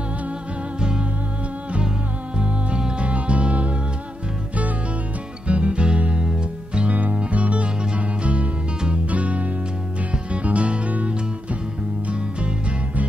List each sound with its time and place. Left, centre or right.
0.7 s music: right
2.3 s music: right
5.5 s music: right
6.8 s music: right